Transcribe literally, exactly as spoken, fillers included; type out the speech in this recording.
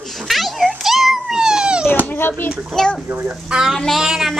How you doing? You want me to help you? No. Ah, man, I'm.